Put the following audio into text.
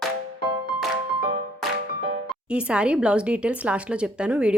ఈ sari blouse details లాస్ట్లో చెప్తాను, వీడియో.